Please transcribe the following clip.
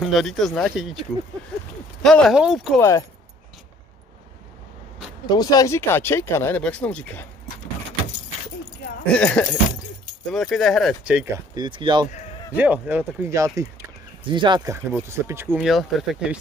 No, teď to znáte, díčku. Hele, holoubkové. Tomu se jak říká, Čejka, ne? Nebo jak se tomu říká? Čejka. To byl takový ten herec, Čejka. Ty vždycky dělal, že jo, takový dělal ty zvířátka, nebo tu slepičku uměl perfektně, víš.